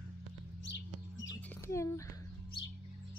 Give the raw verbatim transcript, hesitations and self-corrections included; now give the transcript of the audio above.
I put it in.